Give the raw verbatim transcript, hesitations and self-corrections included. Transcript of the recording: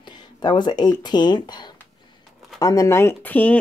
That was the eighteenth. On the nineteenth,